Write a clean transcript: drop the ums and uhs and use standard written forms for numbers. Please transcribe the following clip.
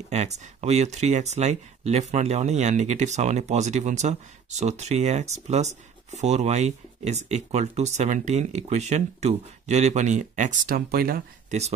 X. अब यो 3x लाई लेफ्टमा ल्याउने, यहाँ नेगेटिभ छ भने पोजिटिभ हुन्छ। So 3x plus 4y is equal to 17, equation 2। जहिले पनि x term पहिला, त्यसपछि।